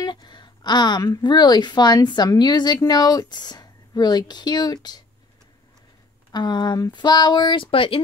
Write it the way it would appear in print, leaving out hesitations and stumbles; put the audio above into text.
Really fun. Some music notes. Really cute. Flowers, but in